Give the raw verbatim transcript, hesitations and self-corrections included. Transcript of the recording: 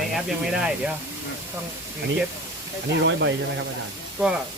ในแอปยังไม่ได้เดี๋ยวต้อง อันนี้ อันนี้ร้อยใบใช่ไหมครับอาจารย์ ก็